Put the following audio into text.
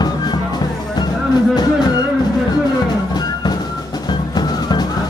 Vamos, Cholo, vamos, Cholo.